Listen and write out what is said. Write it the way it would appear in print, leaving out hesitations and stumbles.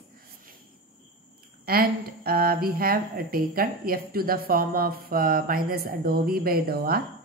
And we have taken f to the form of minus dou v by dou r.